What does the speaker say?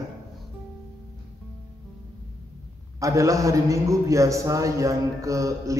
Adalah hari Minggu biasa yang ke-5.